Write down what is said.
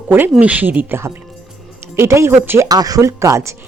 করে মিশিয়ে দিতে হবে। এটাই হচ্ছে আসল কাজ।